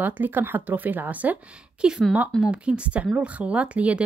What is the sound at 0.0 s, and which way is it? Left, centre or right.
Speech, right.